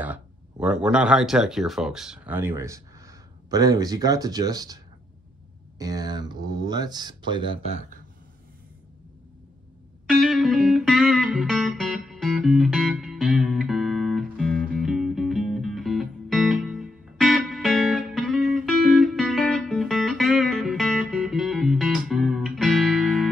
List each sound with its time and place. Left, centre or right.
0.0 s a sound: centre
0.8 s speech: centre
5.8 s speech: centre
10.0 s music: centre